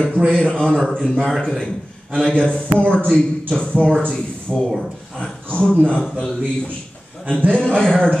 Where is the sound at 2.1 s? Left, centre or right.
Centre.